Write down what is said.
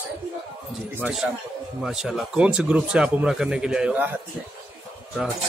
जी माशाल्लाह। कौन से ग्रुप से आप उम्रा करने के लिए आए हो? राहत से। राहत।